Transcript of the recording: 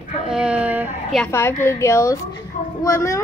Yeah, 5 bluegills, one little